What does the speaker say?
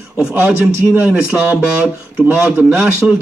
Of Argentina in Islamabad to mark the National